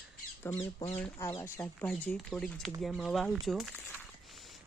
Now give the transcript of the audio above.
તમે પણ આવા શાકભાજી થોડીક જગ્યામાં વાવજો.